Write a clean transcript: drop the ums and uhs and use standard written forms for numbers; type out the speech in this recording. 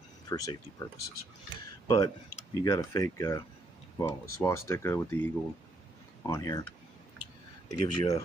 for safety purposes. But you got a fake, well, a swastika with the eagle on here. It gives you a